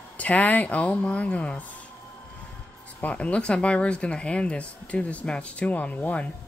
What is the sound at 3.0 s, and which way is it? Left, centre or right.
Speech, centre.